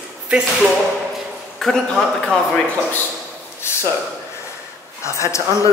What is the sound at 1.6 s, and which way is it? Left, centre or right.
Speech, centre.